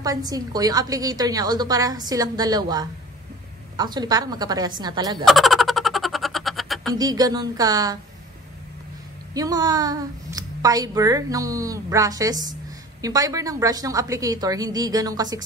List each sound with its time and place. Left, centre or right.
0.0 s a woman's voice: centre
5.2 s a sound: centre
6.9 s a woman's voice: centre
9.3 s a woman's voice: centre